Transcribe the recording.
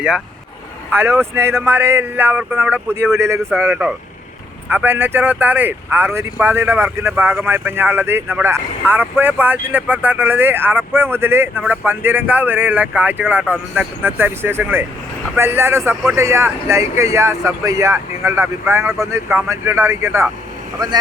Hello സ്നേഹിതന്മാരെ, എല്ലാവർക്കും നമ്മുടെ പുതിയ വീഡിയോയിലേക്ക് സ്വാഗതം കേട്ടോ. അപ്പോൾ NH 66 ആറുവരിപ്പാതയുടെ വർക്കിന്റെ ഭാഗമായി ഇപ്പം ഞാനുള്ളത് നമ്മുടെ അറപ്പുഴ പാലത്തിന്റെ ഇപ്പുറത്തായിട്ടുള്ളത് അറപ്പുഴ മുതൽ നമ്മുടെ പന്തീരങ്കാവ് വരെയുള്ള കാഴ്ചകളാട്ടോ ഇന്നത്തെ വിശേഷങ്ങൾ. അപ്പോൾ എല്ലാവരും സപ്പോർട്ട് ചെയ്യുക, ലൈക്ക് ചെയ്യുക, സബ് ചെയ്യുക, നിങ്ങളുടെ അഭിപ്രായങ്ങളൊക്കെ ഒന്ന് കമൻറ്റിലൂടെ അറിയിക്കട്ടോ. അപ്പം.